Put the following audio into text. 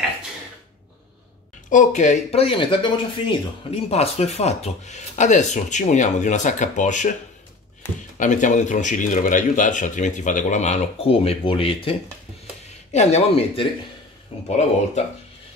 Ok, praticamente abbiamo già finito, l'impasto è fatto. Adesso ci muniamo di una sacca a poche, la mettiamo dentro un cilindro per aiutarci, altrimenti fate con la mano come volete, e andiamo a mettere un po' alla volta.